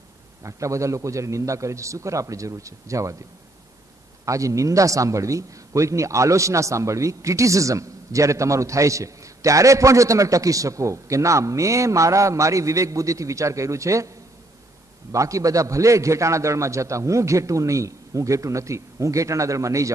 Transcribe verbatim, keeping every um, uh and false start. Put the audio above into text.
આટલા બધા લોકો જ્યારે નિંદા કરે છે, શું કરે, આપણી જરૂર છે, જવા દો. આજે નિંદા સાંભળવી, કોઈકની આલોચના સાંભળવી, ક્રિટિસિઝમ જ્યારે તમારું થાય છે ત્યારે પણ જો તમે ટકી શકો કે ના, મેં મારા મારી વિવેક બુદ્ધિથી વિચાર કર્યું છે, બાકી બધા ભલે ઘેટાના દળમાં જતા, હું ઘેટું નહીં, હું ઘેટું નથી, હું ઘેટાના દળમાં નહીં જાઉં.